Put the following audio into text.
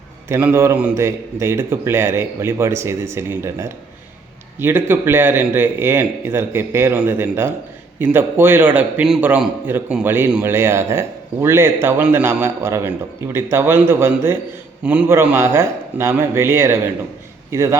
தினந்தோறும் வந்து இந்த இடுக்கு பிள்ளையாரை வழிபாடு செய்து செல்கின்றனர். இடுக்கு பிள்ளையார் என்று ஏன் இதற்கு பெயர் வந்தது என்றால், இந்த கோயிலோட பின்புறம் இருக்கும் வழியின் வழியாக உள்ளே தவழ்ந்து நாம் வர வேண்டும். இப்படி தவழ்ந்து வந்து முன்புறமாக நாம் வெளியேற வேண்டும். இதுதான்.